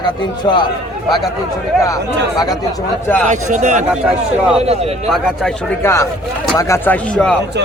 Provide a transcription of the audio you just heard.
পাকা 300, পাকা 300 টাকা, পাকা 350, পাকা 400, পাকা 400 টাকা, পাকা 400।